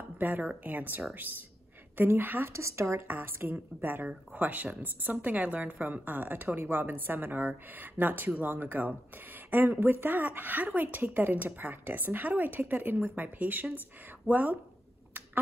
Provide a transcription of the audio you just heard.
Better answers, then you have to start asking better questions. Something I learned from a Tony Robbins seminar not too long ago. And with that, how do I take that into practice? And how do I take that in with my patients? Well,